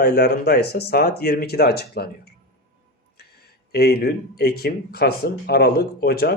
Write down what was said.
Aylarında ise saat 22'de açıklanıyor. Eylül, Ekim, Kasım, Aralık, Ocak.